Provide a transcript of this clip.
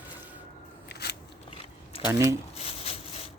ตอนนี้